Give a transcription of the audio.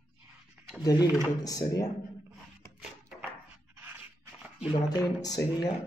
دليل البدء السريع باللغتين الصينية.